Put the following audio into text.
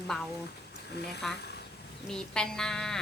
เบาเห็นไหมคะ มีแป้นหน้า